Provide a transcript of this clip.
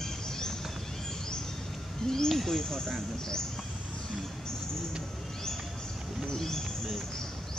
អង្គុយថតតាមខ្ញុំតែ។